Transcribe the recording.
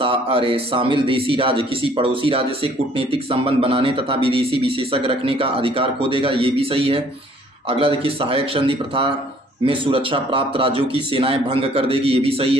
शामिल देशी राज्य किसी पड़ोसी राज्य से कूटनीतिक संबंध बनाने तथा विदेशी विशेषज्ञ रखने का अधिकार खो देगा, ये भी सही है। अगला देखिए, सहायक संधि प्रथा में सुरक्षा प्राप्त राज्यों की सेनाएं भंग कर देगी, ये भी सही।